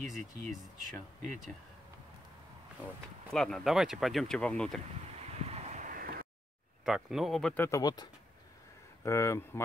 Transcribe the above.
Ездить, ездить еще. Видите? Вот. Ладно, давайте пойдемте вовнутрь. Так, ну вот это вот.